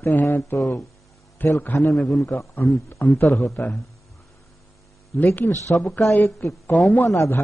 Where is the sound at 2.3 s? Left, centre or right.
Left.